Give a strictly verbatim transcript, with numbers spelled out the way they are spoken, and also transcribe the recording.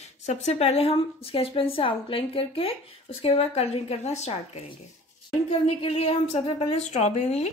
सबसे पहले हम स्केच पेन से आउटलाइन करके उसके बाद कलरिंग करना स्टार्ट करेंगे। कलरिंग करने के लिए हम सबसे पहले स्ट्रॉबेरी।